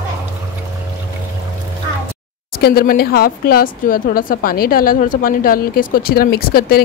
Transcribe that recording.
इसके अंदर मैंने हाफ ग्लास जो है थोड़ा सा पानी डाला। थोड़ा सा पानी डाल के इसको अच्छी तरह मिक्स करते रहेंगे।